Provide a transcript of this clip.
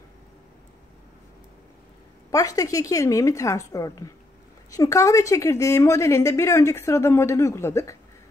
Baştaki iki ilmeğimi ters ördüm. Şimdi kahve çekirdeği modelinde bir önceki sırada modeli uyguladık.